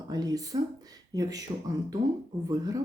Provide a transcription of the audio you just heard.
Аліса, якщо Антон виграв?